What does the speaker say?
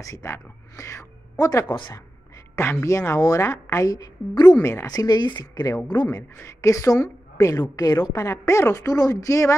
Citarlo. Otra cosa, también ahora hay groomer, así le dicen, creo, groomer, que son peluqueros para perros. Tú los llevas.